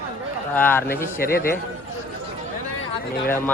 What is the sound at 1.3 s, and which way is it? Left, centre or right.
Speech, left.